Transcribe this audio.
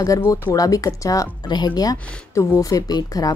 अगर वो थोड़ा भी कच्चा रह गया तो वो फिर पेट ख़राब।